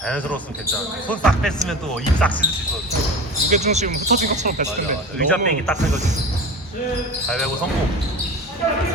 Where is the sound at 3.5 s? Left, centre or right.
Centre.